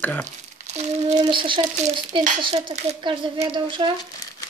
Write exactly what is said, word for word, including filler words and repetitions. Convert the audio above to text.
Wyjmujemy saszety, jest pięć saszetek, jak każdy wiadomo.